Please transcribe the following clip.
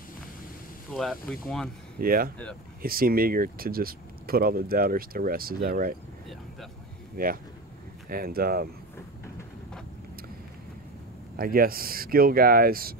Week one. Yeah? Yeah. He seemed eager to just put all the doubters to rest. Is that right? Yeah, definitely. Yeah. And I guess skill guys,